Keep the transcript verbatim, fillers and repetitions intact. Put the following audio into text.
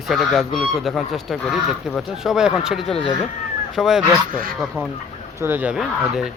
সাইডের গাছগুলো একটু দেখানোর চেষ্টা করি। দেখতে পাচ্ছেন সবাই এখন ছেড়ে চলে যাবে, সবাই ব্যস্ত, কখন চলে যাবে ওদের।